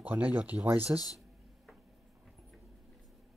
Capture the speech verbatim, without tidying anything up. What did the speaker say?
Connect your devices.